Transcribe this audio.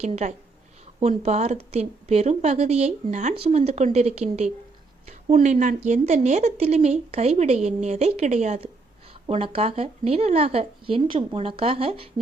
இருக்கின்றாய். உன் பாரதத்தின் பெரும் பகுதியை நான் சுமந்து கொண்டிருக்கின்றேன். உன்னை நான் எந்த நேரத்திலுமே கைவிட எண்ணியதே கிடையாது. உனக்காக நிழலாக என்றும் உனக்காக.